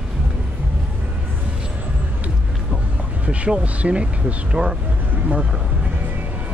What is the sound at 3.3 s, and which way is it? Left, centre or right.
Speech, right.